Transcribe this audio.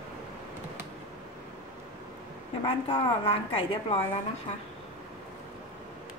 แม่บ้านก็ล้างไก่เรียบร้อยแล้วนะคะ